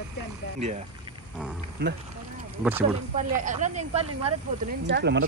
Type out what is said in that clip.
ಬರ್ಚಿ ಬಿಡು. ಪಲ್ಯ ರಂದು ಹೆಂಗ್ ಪಲ್ಯ ಮರತ್ ಪೋತು. ಮರ.